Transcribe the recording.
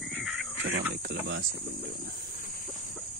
Tsaka may kalabasa din doon.